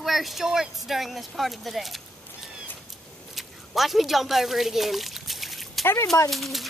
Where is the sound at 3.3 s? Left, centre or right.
Centre.